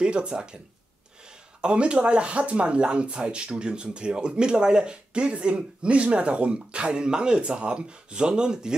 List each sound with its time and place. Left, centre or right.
0.0 s speech: right
1.6 s speech: right